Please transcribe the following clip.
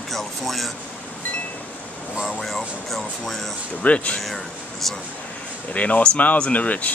California, by way of Oakland, California. The rich. Bay Area. Yes, sir. It ain't all smiles in the rich.